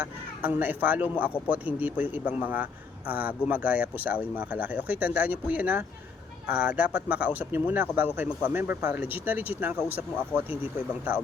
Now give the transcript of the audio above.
Ang na-follow mo ako po at hindi po yung ibang mga gumagaya po sa amin, mga kalaki. Okay, tandaan niyo po yan ha. Dapat makausap niyo muna ako bago kayo magpa-member para legit na legit na ang kausap mo ako at hindi po ibang tao.